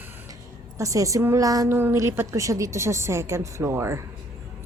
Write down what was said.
Kasi simula nung nilipat ko siya dito sa second floor,